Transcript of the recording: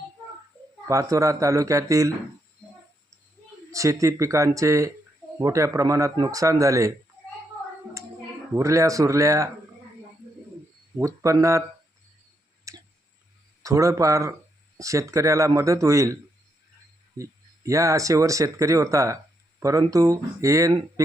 पाचोरा तालुक्यातील शेती पिकांचे मोठ्या प्रमाणात नुकसान झाले. उरल्या सुरल्या उत्पन्नात थोडंफार शेतकऱ्याला मदत होईल या आशेवर शेतकरी होता, परंतु ऐन.